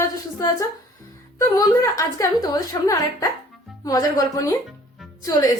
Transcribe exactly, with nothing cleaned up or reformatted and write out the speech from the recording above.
আছো, সুস্থ আছো। তো বন্ধুরা, আজকে আমি তোমাদের সামনে আর একটা মজার গল্প নিয়ে চলে।